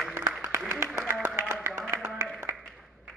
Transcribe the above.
इसी प्रकार से आप जहाँ जाएं।